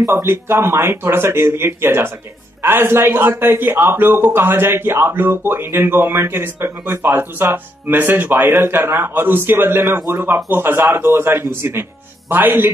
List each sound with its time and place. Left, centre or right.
0.0 s a man's voice: right